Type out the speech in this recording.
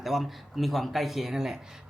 แต่ว่ามีความใกล้เคียงนั่นแหละ